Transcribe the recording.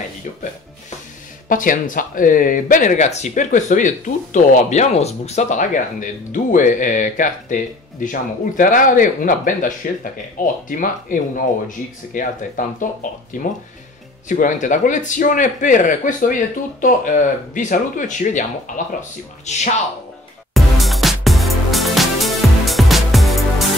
Meglio, però. Pazienza. Bene ragazzi, per questo video è tutto. Abbiamo sbustato alla grande due carte, diciamo, ultra rare, una benda scelta che è ottima e un nuovo GX che è altrettanto ottimo, sicuramente da collezione. Per questo video è tutto, vi saluto e ci vediamo alla prossima. Ciao!